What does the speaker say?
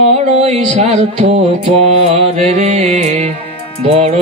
বড়ই স্বার্থপর রে, বড়।